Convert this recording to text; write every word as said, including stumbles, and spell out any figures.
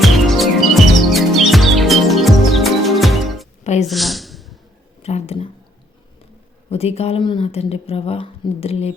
Praise Lord. ప్రార్థన. ఉదయకాలమున నా తండ్రి ప్రభా, నిద్ర లేపి.